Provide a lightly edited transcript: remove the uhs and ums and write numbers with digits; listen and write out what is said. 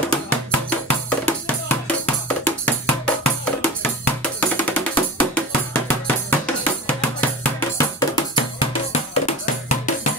(no speech)